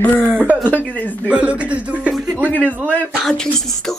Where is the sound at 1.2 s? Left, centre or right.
Centre.